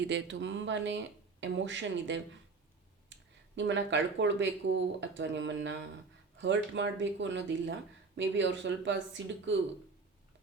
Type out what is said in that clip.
ಇದೆ, ತುಂಬಾ ಎಮೋಷನ್ ಇದೆ. ನಿಮ್ಮನ್ನು ಕಳ್ಕೊಳ್ಬೇಕು ಅಥವಾ ನಿಮ್ಮನ್ನು ಹರ್ಟ್ ಮಾಡಬೇಕು ಅನ್ನೋದಿಲ್ಲ. ಮೇ ಬಿ ಅವ್ರು ಸ್ವಲ್ಪ ಸಿಡುಕು.